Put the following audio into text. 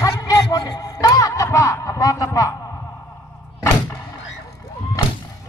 Khat ke ko ni. Ta chapa, chapa, chapa.